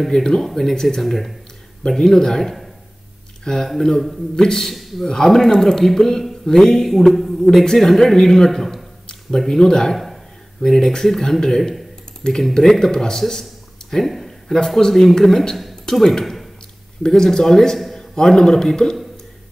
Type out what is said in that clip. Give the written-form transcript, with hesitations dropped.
Get to know when exceeds 100. But we know that how many number of people we would exceed 100, we do not know. But we know that when it exceeds 100, we can break the process and of course we increment 2 by 2, because it's always odd number of people.